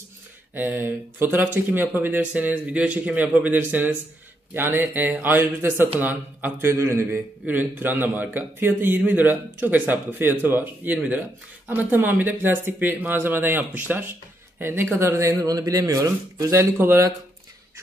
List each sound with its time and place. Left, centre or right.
0.6 s a man's voice: right
6.7 s a man's voice: right
15.0 s speech: right
16.5 s speech: right